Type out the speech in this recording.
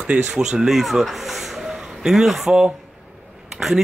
Is voor zijn leven. In ieder geval, geniet.